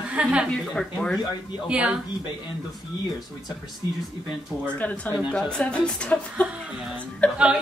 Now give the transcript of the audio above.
You have your corkboard. MDRT awardee by end of year. So it's a prestigious event for It's got a ton of GOT7 stuff. Ayan. Oh.